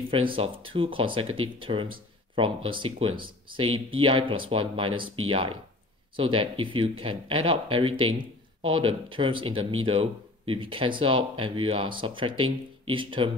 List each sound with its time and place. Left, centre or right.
0.4 s speech: right